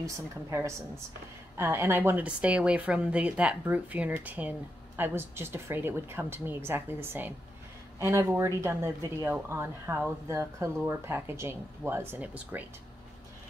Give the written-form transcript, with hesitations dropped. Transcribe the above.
Some comparisons. And I wanted to stay away from that Brutfuner tin. I was just afraid it would come to me exactly the same. And I've already done the video on how the Kalour packaging was, and it was great.